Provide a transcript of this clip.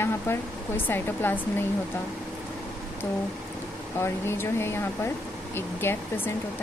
यहाँ पर कोई साइटोप्लाज्म नहीं होता। तो और ये जो है यहाँ पर एक गैप प्रेजेंट होता।